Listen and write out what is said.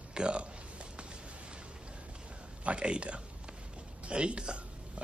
Girl. Like Ada. Ada?